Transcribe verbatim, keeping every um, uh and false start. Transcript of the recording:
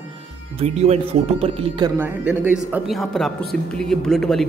Video and photo पर click करना है। Then guys अब यहाँ पर आपको सिंपली ये बुलेट वाली।